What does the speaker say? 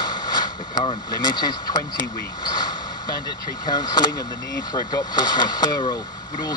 The current limit is 20 weeks. Mandatory counselling and the need for a doctor's referral would also